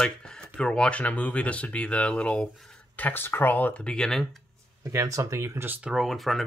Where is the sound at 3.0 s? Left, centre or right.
Left; by 4.3 s centre.